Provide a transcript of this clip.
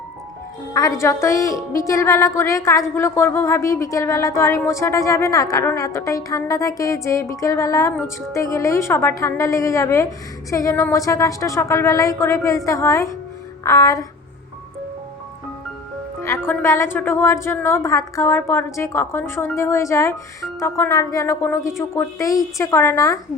আর যতই বিকেলবেলা করে কাজগুলো করব ভাবি, বিকেলবেলা তো আর এই মোছাটা যাবে না, কারণ এতটাই ঠান্ডা থাকে যে বিকেলবেলা মুছতে গেলেই সবার ঠান্ডা লেগে যাবে। সেই জন্য মোছা কাজটা সকালবেলাই করে ফেলতে হয়। আর এখন বেলা ছোটো হওয়ার জন্য ভাত খাওয়ার পর যে কখন সন্ধে হয়ে যায়, তখন আর যেন কোনো কিছু করতেই ইচ্ছে করে না।